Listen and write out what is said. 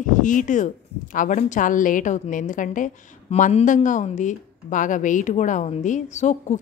Heat అవ్వడం చాలా late అవుతుంది, ఎందుకంటే మందంగా ఉంది, బాగా వెయిట్ కూడా ఉంది. సో